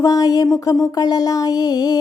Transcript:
వాయే ముఖము కళలాయే.